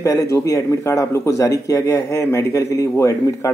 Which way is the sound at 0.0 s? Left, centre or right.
Left.